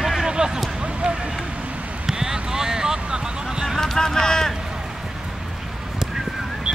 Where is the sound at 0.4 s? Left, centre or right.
Right.